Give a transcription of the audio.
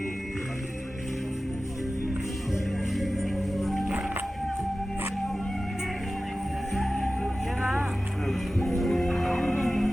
내가.